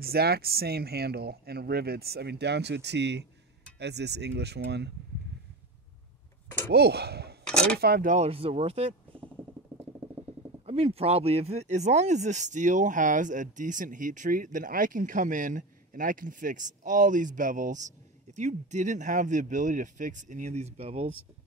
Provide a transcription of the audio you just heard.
Exact same handle and rivets, I mean, down to a T as this English one. Whoa, $35, is it worth it? I mean, probably. As long as this steel has a decent heat treat, then I can come in and I can fix all these bevels. If you didn't have the ability to fix any of these bevels,